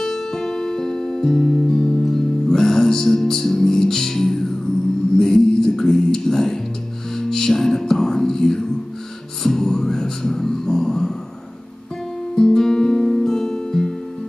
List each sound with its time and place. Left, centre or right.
0.0 s music: centre
1.7 s music: centre
9.4 s beatboxing: centre
12.4 s music: centre